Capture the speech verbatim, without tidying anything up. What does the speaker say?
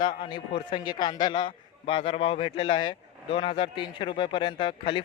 आणि फुरसंगी कांद्याला बाजारभाव भेटलेला आहे दोन हजार तीनशे रुपयेपर्यंत खाली.